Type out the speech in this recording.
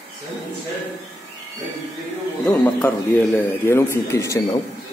هذا هو المقر ديالهم فين كيجتمعوا.